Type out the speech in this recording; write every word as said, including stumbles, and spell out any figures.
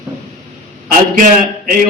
আজকে এই।